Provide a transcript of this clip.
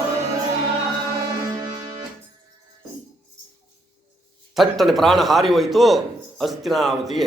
ಥಟ್ಟನೆ ಪ್ರಾಣ ಹಾರಿ ಹೋಯಿತು. ಹಸ್ತಿನಾವತಿ.